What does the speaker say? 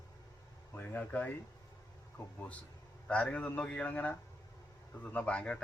മുരിങ്ങക്കായി കുബൂസ്. ആരെങ്കിലും തിന്നു നോക്കിക്കണം. അങ്ങനെ ഇത് തിന്നാൽ ഭയങ്കര.